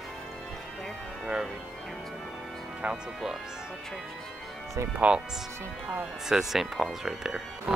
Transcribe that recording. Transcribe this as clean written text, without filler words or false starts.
Where? Where are we? Council Bluffs. Council Bluffs. What church is this? St. Paul's. St. Paul's. It says St. Paul's right there.